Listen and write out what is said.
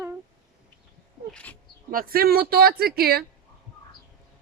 Максим, мотоцики.